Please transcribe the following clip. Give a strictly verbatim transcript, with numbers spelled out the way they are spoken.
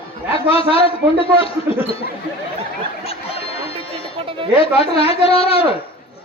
ಯಾಕೆ ಬಾ ಸಾರ ಕೊಂಡಿ ತೋರ್ಸ್. ಏ, ದೊಡ್ಡ ರಾಜರ ಅವ್ರು.